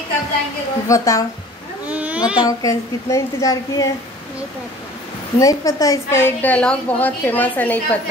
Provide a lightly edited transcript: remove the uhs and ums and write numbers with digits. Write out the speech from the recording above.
कब जाएंगे रोज? बताओ बताओ, कितना इंतजार किए है? नहीं पता। नहीं पता। इसका एक डायलॉग बहुत फेमस है, नहीं पता।